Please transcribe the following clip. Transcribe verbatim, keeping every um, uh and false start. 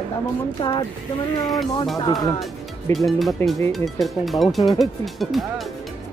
Tama montage. Naman yun, montage. Baka biglang, biglang dumating si Mister Kong, bawal na ng cellphone.